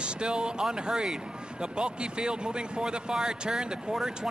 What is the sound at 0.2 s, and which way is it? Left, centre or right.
A man's voice, right.